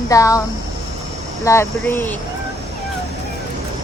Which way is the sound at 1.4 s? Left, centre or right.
Centre.